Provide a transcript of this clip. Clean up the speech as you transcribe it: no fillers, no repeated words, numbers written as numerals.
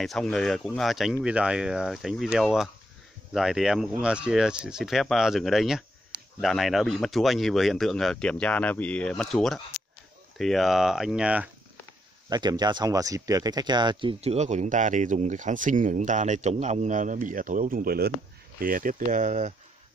Xong rồi cũng tránh video dài thì em cũng xin phép dừng ở đây nhé. Đàn này đã bị mất chúa, anh vừa hiện tượng kiểm tra là bị mất chúa đó. Thì anh đã kiểm tra xong và xịt cái cách chữa của chúng ta thì dùng cái kháng sinh của chúng ta đây chống ong nó bị thối ấu trùng tuổi lớn. Thì tiếp.